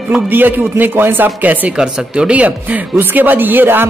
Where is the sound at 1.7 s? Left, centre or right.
Centre.